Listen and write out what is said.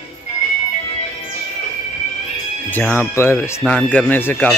जहाँ पर स्नान करने से काफ़ी।